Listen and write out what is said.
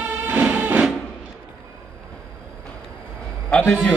Atención.